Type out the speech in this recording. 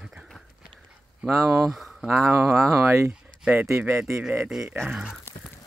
Vamos, vamos, vamos ahí. Betty, Betty, Betty.